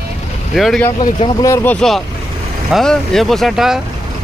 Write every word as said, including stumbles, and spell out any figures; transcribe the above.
ఏడు గంటలకి చిన్నపులేరు బస్సు. ఏ బస్సు అంట?